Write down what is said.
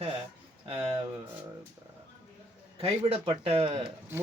கைவிடப்பட்ட.